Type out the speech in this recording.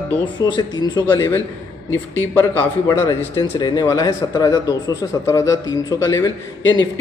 200 से 300 का level Nifty पर काफ़ी बड़ा रेजिस्टेंस रहने वाला है। 17,200 से 17,300 का लेवल ये निफ्टी।